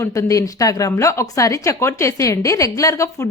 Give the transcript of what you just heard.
ఉంటుంది ఇన్స్టాగ్రామ్ లో, ఒకసారి చెక్అవుట్ చేసేయండి. రెగ్యులర్ గా ఫుడ్.